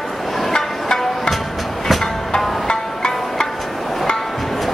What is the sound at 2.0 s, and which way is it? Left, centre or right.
Music, left.